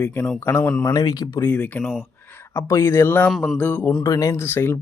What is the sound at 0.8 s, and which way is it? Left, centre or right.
Speech, left.